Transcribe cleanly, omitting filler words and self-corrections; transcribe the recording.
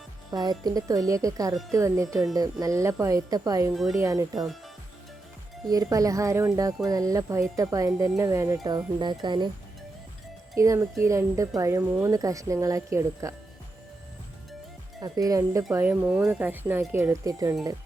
പഴത്തിന്റെ തൊലിയൊക്കെ കറുത്ത് വന്നിട്ടുണ്ട്. നല്ല പഴുത്ത പഴം കൂടിയാണ് കേട്ടോ. ഈ ഒരു പലഹാരം ഉണ്ടാക്കുമ്പോൾ നല്ല പഴുത്ത പഴം തന്നെ വേണം കേട്ടോ ഉണ്ടാക്കാൻ. ഇത് നമുക്ക് ഈ രണ്ട് പഴം മൂന്ന് കഷ്ണങ്ങളാക്കി എടുക്കാം. അപ്പോൾ ഈ രണ്ട് പഴം മൂന്ന് കഷ്ണമാക്കി എടുത്തിട്ടുണ്ട്.